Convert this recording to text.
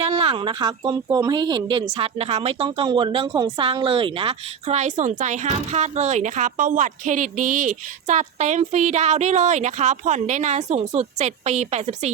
ด้านหลังนะคะ กลมๆให้เห็นเด่นชัดนะคะ ไม่ต้องกังวลเรื่องโครงสร้างเลยนะ ใครสนใจห้ามพลาดเลยนะคะ ประวัติเครดิตดี จัดเต็มฟรีดาวน์ได้เลยนะคะ ผ่อนได้นานสูงสุด 7 ปี 84